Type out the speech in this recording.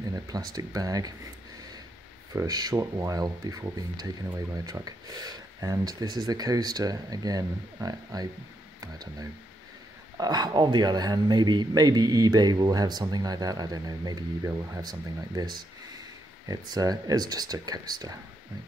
In a plastic bag for a short while before being taken away by a truck. And this is the coaster again. I don't know. On the other hand, maybe eBay will have something like that. I don't know. Maybe eBay will have something like this. It's just a coaster.